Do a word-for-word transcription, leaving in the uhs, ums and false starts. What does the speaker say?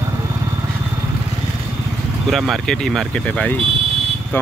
पूरा मार्केट ही मार्केट है भाई। तो।